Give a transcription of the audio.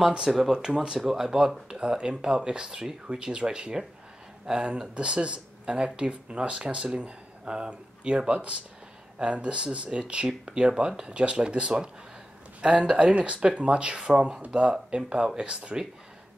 Months ago, about 2 months ago, I bought Mpow X3, which is right here, and this is an active noise cancelling earbuds, and this is a cheap earbud just like this one, and I didn't expect much from the Mpow X3.